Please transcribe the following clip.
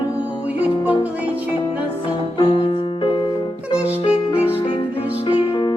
Покличуть нас у путь. Книжки, книжки, книжки.